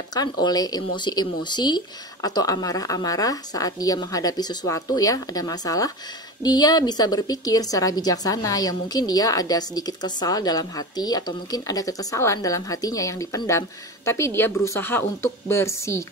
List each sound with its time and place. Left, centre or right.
0.1 s a woman's voice: centre